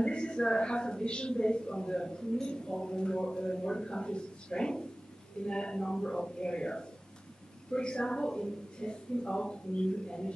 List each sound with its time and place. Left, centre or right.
0.0 s a woman's voice: left